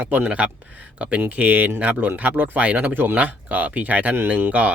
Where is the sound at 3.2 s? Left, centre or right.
Right.